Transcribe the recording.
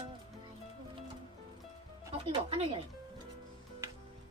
이거 하늘여행.